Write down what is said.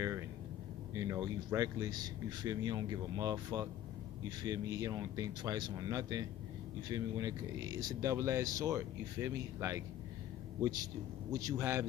And, you know, he's reckless, you feel me? He don't give a motherfucker, you feel me? He don't think twice on nothing, you feel me? It's a double-edged sword, you feel me? Like, what you have.